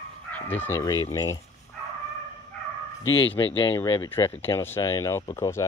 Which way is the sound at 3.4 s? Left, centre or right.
Centre.